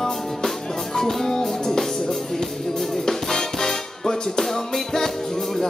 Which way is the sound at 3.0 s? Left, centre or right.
Centre.